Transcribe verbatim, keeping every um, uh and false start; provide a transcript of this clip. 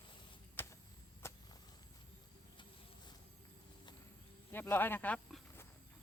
เรียบร้อยนะครับ